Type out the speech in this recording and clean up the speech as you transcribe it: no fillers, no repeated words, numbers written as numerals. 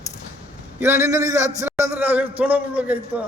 ಇಲ್ಲ ನಿನ್ನೆ ಇದು ಹಚ್ಚಿಲ್ಲ ಅಂದ್ರೆ ನಾವು ತೊಗೊಂಡೋಗ್ಬಿಡ್ಬೇಕಾಗಿತ್ತು.